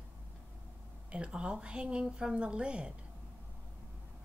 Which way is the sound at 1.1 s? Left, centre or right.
Centre.